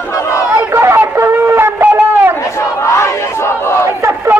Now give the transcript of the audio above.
এই গড়ে তুলি আন্দোলন। ছাত্র।